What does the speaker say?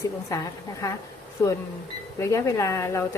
10 องศานะคะ ส่วนระยะเวลาเราจะ